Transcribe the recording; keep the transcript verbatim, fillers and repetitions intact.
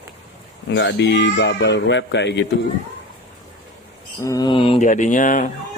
Nggak di bubble wrap kayak gitu. Hmm, jadinya.